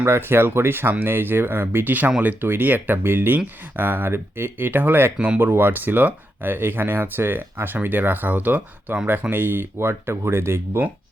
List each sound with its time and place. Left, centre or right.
0.0 s speech: right